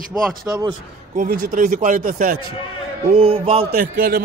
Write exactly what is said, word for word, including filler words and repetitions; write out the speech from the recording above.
Esporte, estamos com vinte e três e quarenta e sete. O Walter Kannemann.